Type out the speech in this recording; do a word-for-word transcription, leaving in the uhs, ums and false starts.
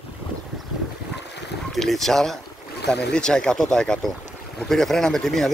Τη λιτσάρα, ήταν λίτσα εκατό τοις εκατό. Μου πήρε φρένα με τη μία.